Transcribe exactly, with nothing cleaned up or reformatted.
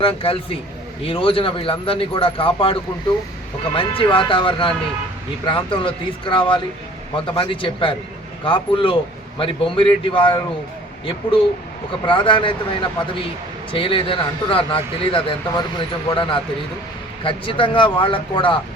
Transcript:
కలిసి ఈ రోజున వీళ్ళందరినీ కూడా కాపాడుకుంటూ ఒక మంచి వాతావరణాన్ని ఈ ప్రాంతంలో తీసుకురావాలి. కొంతమంది చెప్పారు, కాపుల్లో మరి బొమ్మిరెడ్డి వారు ఎప్పుడూ ఒక ప్రాధాన్యతమైన పదవి చేయలేదని అంటున్నారు. నాకు తెలియదు, అది ఎంతవరకు నిజం కూడా నాకు తెలియదు. ఖచ్చితంగా వాళ్ళకు కూడా.